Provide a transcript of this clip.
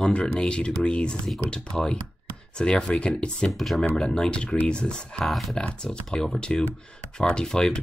180 degrees is equal to pi. So therefore it's simple to remember that 90 degrees is half of that, so it's pi over 2. 45